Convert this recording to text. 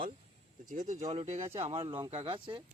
তো যেহেতু জল উঠে গেছে, আমার লঙ্কা গাছে।